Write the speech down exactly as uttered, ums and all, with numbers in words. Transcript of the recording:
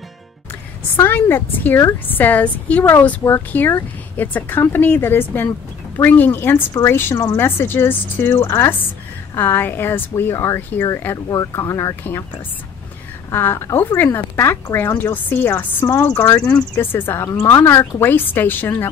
Sign that's here says, Heroes Work Here. It's a company that has been bringing inspirational messages to us uh, as we are here at work on our campus. Uh, over in the background, you'll see a small garden. This is a Monarch Way Station that